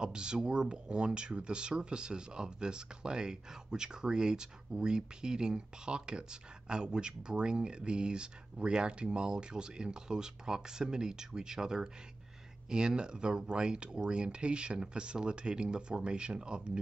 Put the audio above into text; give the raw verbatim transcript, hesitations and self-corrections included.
Absorb onto the surfaces of this clay, which creates repeating pockets, uh, which bring these reacting molecules in close proximity to each other in the right orientation, facilitating the formation of new.